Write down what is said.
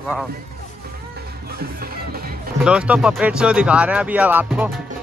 वाह दोस्तों puppet show दिखा रहे हैं अभी अब आपको।